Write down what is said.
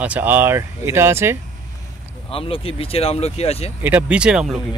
আচ্ছা, আর এটা আছে আমলকি, বিচের আমলকি আছে। এটা বিচের আমলকি।